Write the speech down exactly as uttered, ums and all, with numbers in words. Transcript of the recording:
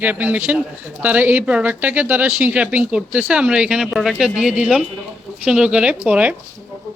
Wrapping machine, তারা এই প্রোডাক্টটাকে তারা শ্রিঙ্ক র্যাপিং করতেছে। আমরা এখানে প্রোডাক্টটা দিয়ে দিলাম সুন্দর করে পরায়।